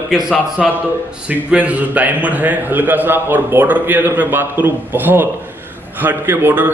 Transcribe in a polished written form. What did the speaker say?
के साथ साथ सीक्वेंस डायमंड है हल्का सा। और बॉर्डर की अगर मैं बात करूं, बहुत हटके बॉर्डर।